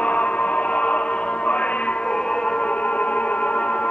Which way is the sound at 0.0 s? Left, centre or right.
Left.